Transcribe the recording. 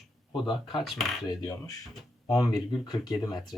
O da kaç metre ediyormuş? 10,47 metre.